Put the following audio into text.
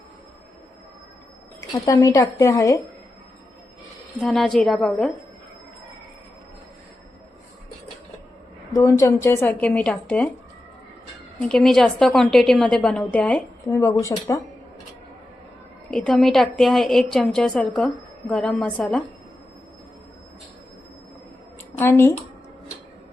आता मी टाकते आहे धना जिरा पावडर, 2 चमचेसारखे मी टाकते आहे, की मी जास्त क्वांटिटीमध्ये बनवते आहे, तुम्ही बघू शकता. इथं मी टाकते आहे 1 चमच्यासारखं गरम मसाला आणि.